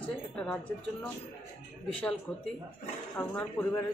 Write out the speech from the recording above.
একটা রাজ্যের জন্য বিশাল ক্ষতি, আর ওনার পরিবারের।